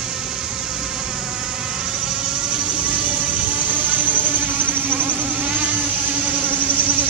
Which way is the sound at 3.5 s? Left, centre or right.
Right.